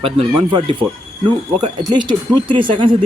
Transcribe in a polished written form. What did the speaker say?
14, 144. నువ్వు ఒక at least 2-3 seconds.